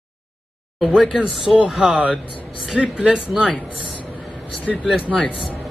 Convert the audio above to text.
Working so hard, sleepless nights, sleepless nights.